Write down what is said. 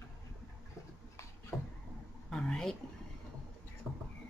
All right.